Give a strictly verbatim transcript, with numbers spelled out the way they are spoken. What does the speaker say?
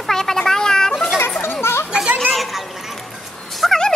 Supaya pada bayar. Masuk ini enggak ya? Jajanan. Oh, kalian.